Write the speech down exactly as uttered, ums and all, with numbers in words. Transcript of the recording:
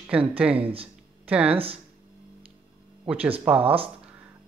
Contains tense, which is past.